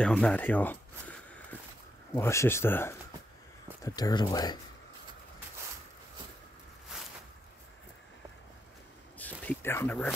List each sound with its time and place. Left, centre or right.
0.0 s a sound: centre
2.1 s speech: centre
9.2 s speech: centre